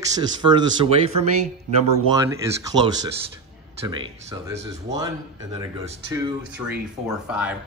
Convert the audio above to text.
Is furthest away from me. Number 1 is closest to me. So this is 1, and then it goes 2, 3, 4, 5.